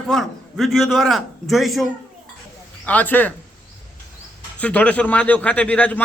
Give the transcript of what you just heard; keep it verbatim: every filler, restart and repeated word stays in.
પણ વિડીયો દ્વારા જોઈશું. આ છે શ્રી ધોળેશ્વર મહાદેવ ખાતે બિરાજમાન.